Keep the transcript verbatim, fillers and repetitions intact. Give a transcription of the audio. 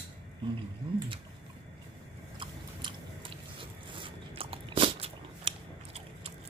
อืม